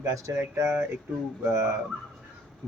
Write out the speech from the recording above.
গাছটার একটা একটু।